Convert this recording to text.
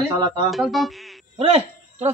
चल त। चल तो। अरे। तोरा।